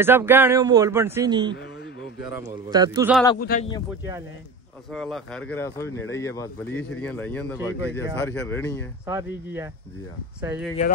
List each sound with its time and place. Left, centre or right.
0.0 s speech: centre
2.7 s speech: centre
3.3 s a man's voice: left
4.9 s speech: centre
9.0 s speech: centre